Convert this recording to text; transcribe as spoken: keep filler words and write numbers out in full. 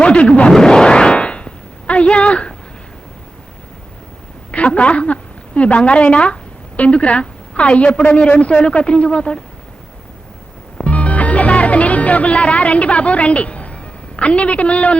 అయ్యా. అక్క, ఈ బంగారమేనా? ఎందుకురా? అయ్యెప్పుడో నీ రెండు సేలు కత్తిరించిపోతాడు. అఖిల భారత నిరుద్యోగులారా, రండి బాబు రండి. అన్ని విటమిన్లు.